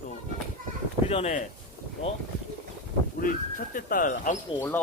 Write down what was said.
그 전에 우리 첫째 딸 안고 올라.